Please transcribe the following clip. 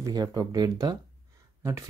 We have to update the notification.